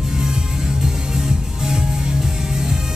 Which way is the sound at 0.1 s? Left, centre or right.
Right.